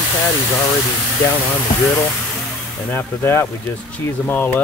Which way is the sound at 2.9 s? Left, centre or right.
Left.